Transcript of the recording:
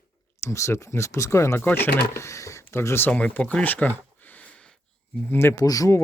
Все тут не спускає, накачане. Так же само і покришка. Не пожована.